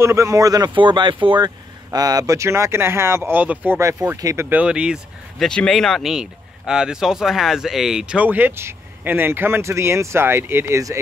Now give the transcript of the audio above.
Little bit more than a 4x4, but you're not gonna have all the 4x4 capabilities that you may not need. This also has a tow hitch, and then coming to the inside, it is